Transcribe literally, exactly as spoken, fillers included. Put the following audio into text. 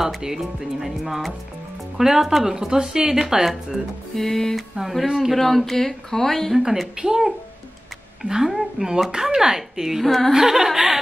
っていうリップになります。これは多分今年出たやつへえ。なんですけど、これもブラウン系？かわいい。なんかね、ピンなんもうわかんないっていう色。